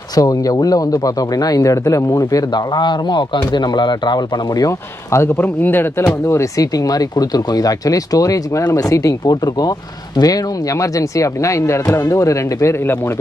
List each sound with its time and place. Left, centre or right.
0.1 s speech: left
4.6 s speech: left
5.4 s speech: left
6.2 s speech: left